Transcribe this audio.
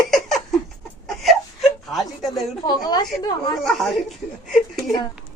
হাসিটা দেখুন। ফগলা শুধু। হাসি।